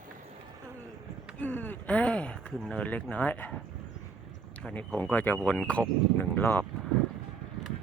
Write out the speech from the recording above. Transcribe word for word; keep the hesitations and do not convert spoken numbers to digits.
เอ้ยขึ้นเนินเล็กน้อย คราวนี้ผมก็จะวนครบหนึ่งรอบ